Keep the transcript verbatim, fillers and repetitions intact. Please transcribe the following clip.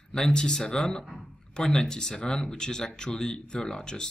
ninety-seven point nine seven, which is actually the largest.